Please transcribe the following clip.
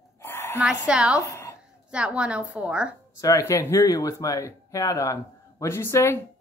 Myself is at 104. Sorry, I can't hear you with my hat on. What'd you say?